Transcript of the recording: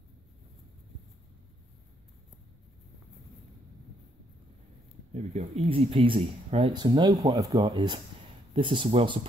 There we go, easy peasy, right? So now what I've got is, this is well supported.